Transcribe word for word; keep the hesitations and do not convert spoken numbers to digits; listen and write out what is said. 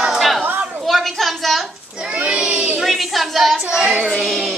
No. Four becomes a? Three. Three becomes a? Three.